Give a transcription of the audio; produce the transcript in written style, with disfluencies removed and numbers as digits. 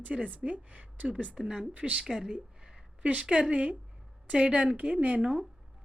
Recipe చూపిస్తున్నాను. Fish curry. Fish curry చేయడానికి నేను